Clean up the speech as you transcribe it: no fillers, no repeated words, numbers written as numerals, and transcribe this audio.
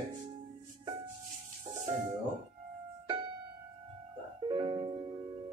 Hello.